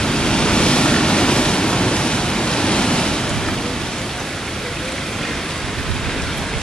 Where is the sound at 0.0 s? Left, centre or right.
Left.